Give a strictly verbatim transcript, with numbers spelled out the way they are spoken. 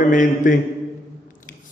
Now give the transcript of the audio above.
Probablemente.